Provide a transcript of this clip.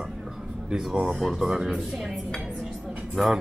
リスボンはポルトガルより。なん